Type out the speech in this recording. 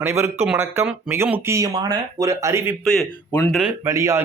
அனைவருக்கும் வணக்கம். மிக முக்கியமான ஒரு அறிவிப்பு ஒன்று வெளியாகி.